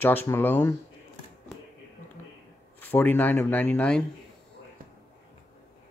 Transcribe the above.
Josh Malone, 49 of 99.